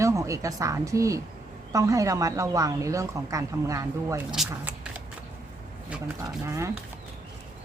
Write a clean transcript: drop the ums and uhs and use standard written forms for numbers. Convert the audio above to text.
รื่องของเอกสารที่ต้องให้ระมัดระวังในเรื่องของการทำงานด้วยนะคะ ดูกันต่อนะ